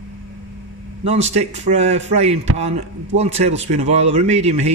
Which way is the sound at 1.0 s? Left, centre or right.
Centre.